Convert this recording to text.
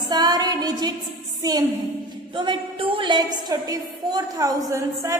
सारे digits same है, तो मैं 2,34,000।